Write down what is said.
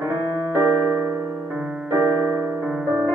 (no speech)